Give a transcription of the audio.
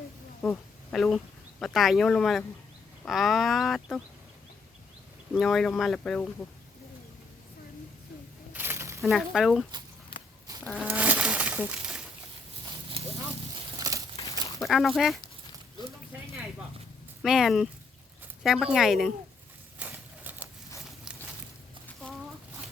โอ้ปลาลุงปลาตายโยนลงมาแล้ว ปลาโต ย้อยลงมาแล้วปลาลุงโอ้ นั่นนะปลาลุง ปลาโตโอ้ กดเอาน้องแพ้ แม่น แซงปักใหญ่หนึ่ง